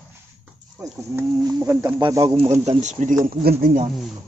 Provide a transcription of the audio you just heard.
Ay, kung magandang bago magandang display, ang ganda niya.